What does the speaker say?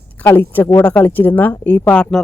കൂടെ കളിച്ചിരുന്ന ഈ പാർട്ട്ണർ.